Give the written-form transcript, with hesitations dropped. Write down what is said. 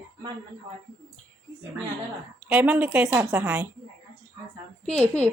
มันทอด เนี่ยได้หรอ ไก่มันหรือไก่สามสหาย พี่